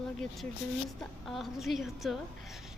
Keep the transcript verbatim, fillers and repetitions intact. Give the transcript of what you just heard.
Götürdüğümüzde ağlıyordu.